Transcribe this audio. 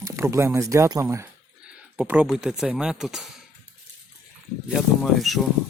Проблеми з дятлами, попробуйте цей метод. Я думаю, що